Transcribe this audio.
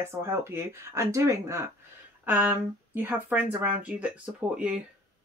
I'll help you, and doing that. You have friends around you that support you.